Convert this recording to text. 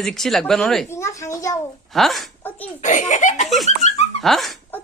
জিকচি লাগবা নৰে। ডিঙা ভাঙি যাব। হা? হা?